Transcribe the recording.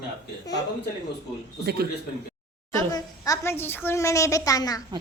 आपके पापा भी चलेंगे स्कूल, स्कूल देखिए। ड्रेस पहन के। चलो। आप मुझे स्कूल में नहीं बताना।